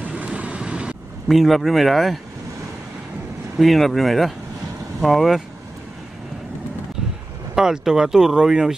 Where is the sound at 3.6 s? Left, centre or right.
Centre.